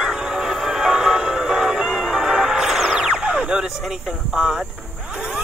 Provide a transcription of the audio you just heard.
Notice anything odd?